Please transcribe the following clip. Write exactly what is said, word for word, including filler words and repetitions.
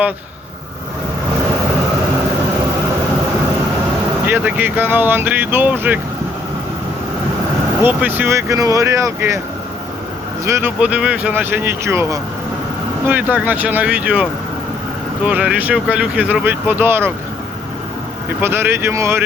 Є такий канал Андрій Довжик. В описі викинув горілки. З виду подивився, наче нічого. Ну і так, наче на відео теж рішив Калюхі зробити подарок і подарити йому горілку.